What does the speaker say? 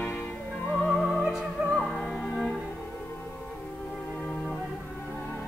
No trouble.